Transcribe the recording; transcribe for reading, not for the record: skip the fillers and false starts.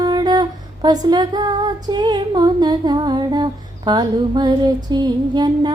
పసులగాచే మొనగాడ, పాలు మరచి అన్న.